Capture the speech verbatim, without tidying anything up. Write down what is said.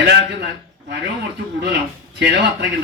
ചില ആൾക്ക് ന- വരവ് കുറച്ച് കൂടുതലാവും, ചിലവ് അത്രയ്ക്ക്.